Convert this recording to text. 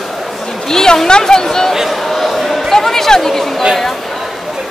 이영남 선수 submission 이기신 거예요.